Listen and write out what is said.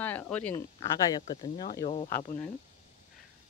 어린 아가였거든요. 요 화분은.